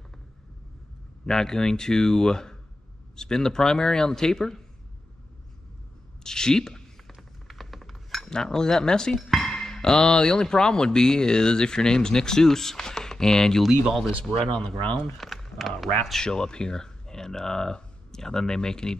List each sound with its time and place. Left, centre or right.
1.2 s speech: centre
6.2 s a woman's voice: left
7.2 s cutlery: centre
8.3 s speech: left
15.5 s speech: centre
16.2 s speech: left